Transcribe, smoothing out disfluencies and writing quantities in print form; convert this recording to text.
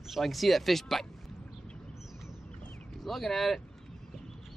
so I can see that fish bite. He's looking at it.